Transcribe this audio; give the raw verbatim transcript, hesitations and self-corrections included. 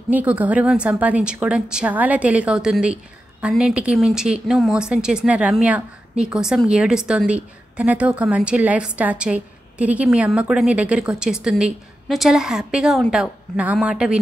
నీకు గౌరవం సంపాదించుకోవడం చాలా తేలికవుతుంది. అన్నింటికీ మించి నువ్వు మోసం చేసిన రమ్య నీకోసం ఏడుస్తోంది. తనతో ఒక మంచి లైఫ్ స్టార్ట్ చేయి. తిరిగి మీ అమ్మ కూడా నీ దగ్గరికి వచ్చేస్తుంది. నువ్వు చాలా హ్యాపీగా ఉంటావు. నా మాట విను.